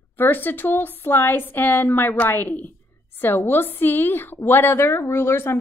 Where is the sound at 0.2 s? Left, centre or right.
Left.